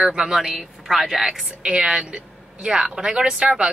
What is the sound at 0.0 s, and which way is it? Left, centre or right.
Speech, centre.